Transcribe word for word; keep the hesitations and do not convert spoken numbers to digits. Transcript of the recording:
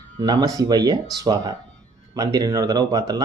நம சிவய ஸ்வாஹா. மந்திரம் இன்னொரு தடவை பார்த்தலாம்.